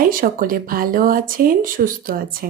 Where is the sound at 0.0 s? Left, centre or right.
Right.